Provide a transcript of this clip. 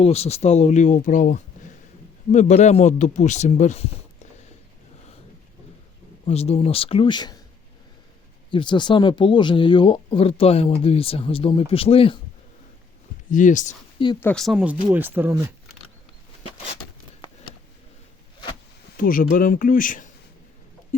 Колесо стало вліво-вправо. Ми беремо, допустимо, ось до у нас ключ. І в це саме положення його вертаємо. Дивіться, ось до ми пішли. Єсть. І так само з другої сторони. Тоже беремо ключ.